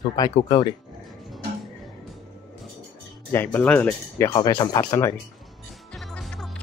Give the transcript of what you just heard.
ดูป้าย Google ดิ ใหญ่เบ้อเร่อเลย เดี๋ยวขอไปสัมผัสซะหน่อยดิ